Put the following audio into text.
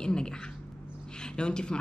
النجاح. لو انت في.